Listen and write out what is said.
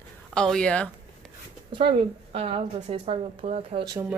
Oh yeah. It's probably, I was gonna say it's probably a pull-out couch somewhere.